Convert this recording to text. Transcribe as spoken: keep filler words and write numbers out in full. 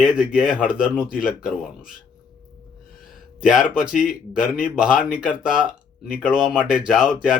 જગ્યાએ હળદરનું તિલક કરવાનું છે. ત્યાર પછી ઘરની બહાર નીકળતા નીકળવા માટે જાઓ ત્યારે.